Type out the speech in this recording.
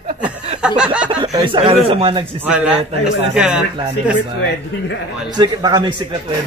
Kaya isa ka rin sa mga nagsisikreto na parang may plano na ba? Wedding. Wala. Baka may secret wedding.